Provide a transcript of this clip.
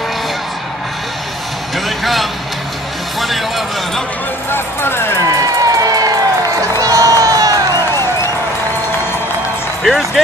Here they come, the 2011 Oakland Athletics. Here's game.